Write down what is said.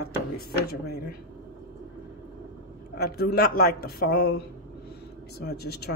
Out the refrigerator. I do not like the foam, so I just try.